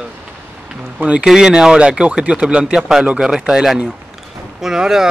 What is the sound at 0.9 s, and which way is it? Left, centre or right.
Speech, right.